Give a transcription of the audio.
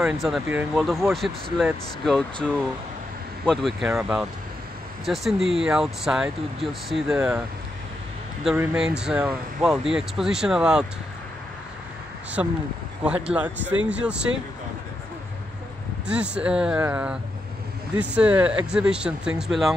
On appearing World of Warships, let's go to what we care about. Just in the outside, you'll see the remains, well, the exposition about some quite large things you'll see. This exhibition things belong